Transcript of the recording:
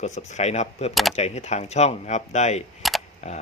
กด subscribe นะครับเพื่อเป็นกำลังใจให้ทางช่องนะครับได้